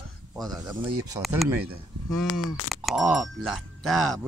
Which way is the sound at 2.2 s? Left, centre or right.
Left.